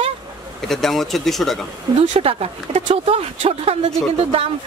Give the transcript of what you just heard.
এটার দাম হচ্ছে 200 টাকা। 200 টাকা। এটা ছোট ছোট আন্দাজে কিন্তু দাম।